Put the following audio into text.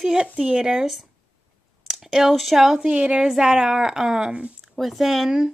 If you hit theaters, it'll show theaters that are within.